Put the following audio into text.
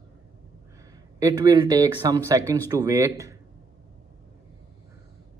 It will take some seconds to wait.